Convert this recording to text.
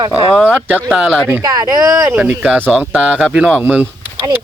อ๋อจักตาล่ะนี่ กาเด้อนี่ กนิกาสองตาครับพี่น้องมึง อันนี้